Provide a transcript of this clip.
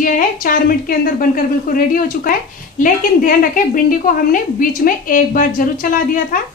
है 4 मिनट के अंदर बनकर बिल्कुल रेडी हो चुका है। लेकिन ध्यान रखें, भिंडी को हमने बीच में एक बार जरूर चला दिया था।